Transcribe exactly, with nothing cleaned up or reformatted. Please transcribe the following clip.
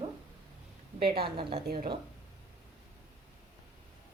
ಬೇಡ ಅನ್ನಲ್ಲ ದೇವರು.